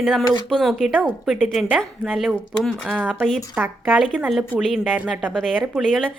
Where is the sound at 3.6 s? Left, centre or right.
Right.